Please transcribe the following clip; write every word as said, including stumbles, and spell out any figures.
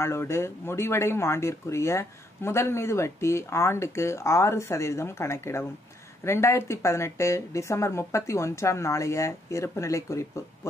நாளோடு முடிவடையும் ஆண்டிற்குரிய முதல் மீது வட்டி ஆண்டுக்கு ஆறு சதவீதம் கணக்கிடவும். ரெண்டாயிரத்தி பதினெட்டு டிசம்பர் முப்பத்தி ஒன்றாம் நாளைய இருப்புநிலை குறிப்பு.